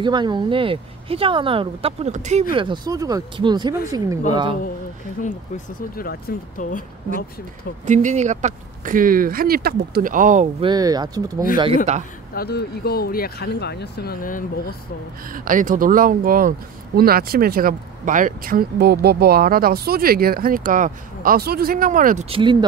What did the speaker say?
되게 많이 먹네. 해장 하나 여러분 딱 보니까 테이블에서 소주가 기본 3병씩 있는 거야. 맞아. 계속 먹고 있어 소주를 아침부터 9시부터. 딘딘이가 딱 그 한 입 딱 먹더니 아, 왜 아침부터 먹는지 알겠다. 나도 이거 우리 가는 거 아니었으면은 먹었어. 아니 더 놀라운 건 오늘 아침에 제가 뭐 하다가 소주 얘기하니까 아, 소주 생각만 해도 질린다.